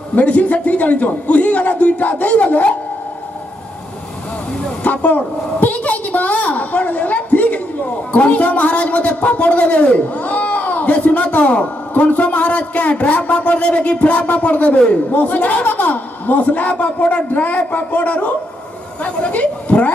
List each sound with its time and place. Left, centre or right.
0.1 s a man's voice: left
4.8 s a sound: left
8.3 s a man's voice: left
19.3 s speech: left